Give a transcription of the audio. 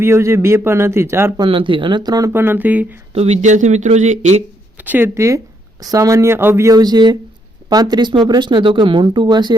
અવયવ છે 2 પણ નથી, 4 પણ નથી અને 3 પણ નથી. તો વિદ્યાર્થી મિત્રો, જે 1 છે તે સામાન્ય અવયવ છે. 35મો પ્રશ્ન, તો કે મોન્ટુ પાસે